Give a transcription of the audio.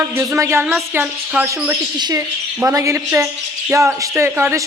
Gözüme gelmezken karşımdaki kişi bana gelip de ya işte kardeşim.